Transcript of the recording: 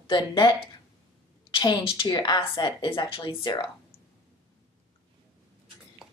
The net change to your asset is actually zero.